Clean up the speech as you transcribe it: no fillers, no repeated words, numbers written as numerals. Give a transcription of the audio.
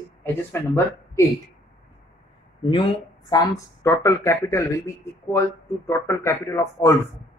Adjustment number 8. New firm's total capital will be equal to total capital of old firm.